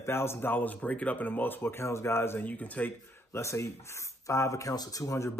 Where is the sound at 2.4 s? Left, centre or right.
Left.